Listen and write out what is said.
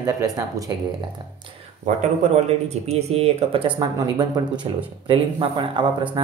અંદર પ્રશ્ન પૂછાઈ ગયેલા હતા. વોટર ઉપર ઓલરેડી જીપીએસસીએ એક 50 માર્કનો નિબંધ પણ પૂછેલો છે. પ્રિલિમ્સમાં પણ આવા પ્રશ્ન.